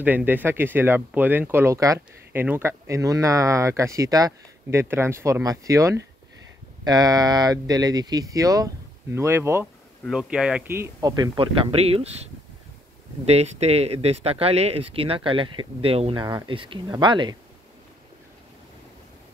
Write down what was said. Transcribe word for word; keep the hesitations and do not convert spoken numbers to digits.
De Endesa que se la pueden colocar en, un, en una casita de transformación uh, del edificio nuevo, lo que hay aquí, Open por Cambrils, de, este, de esta calle, esquina, calle de una esquina, ¿vale?